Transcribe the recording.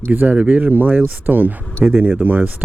Güzel bir milestone. Ne deniyordu milestone?